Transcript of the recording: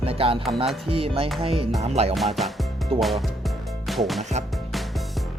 ในการทำหน้าที่ไม่ให้น้ำไหลออกมาจากตัว โถนะครับ